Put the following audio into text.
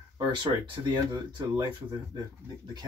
Or sorry, to the end of, to the length of the